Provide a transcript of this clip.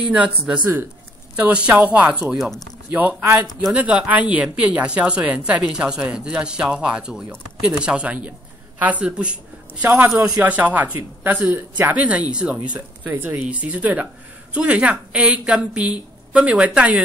呢指的是叫做硝化作用，由那个铵盐变亚硝酸盐，再变硝酸盐，这叫硝化作用，变成硝酸盐。它是不需硝化作用需要硝化菌，但是钾变成乙是溶于水，所以这里 C 是对的。主选项 A 跟 B 分别为氮元。